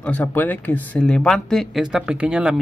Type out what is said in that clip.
O sea, puede que se levante esta pequeña